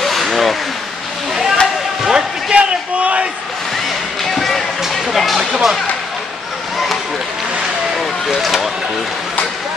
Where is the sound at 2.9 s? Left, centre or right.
Right.